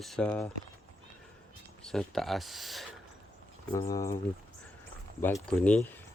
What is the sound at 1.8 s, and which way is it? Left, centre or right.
Speech, centre.